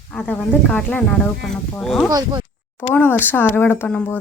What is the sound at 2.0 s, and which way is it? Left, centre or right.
Speech, right.